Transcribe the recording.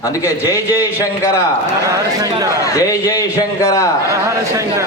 అందుకే జై జై శంకర, జై జై శంకర.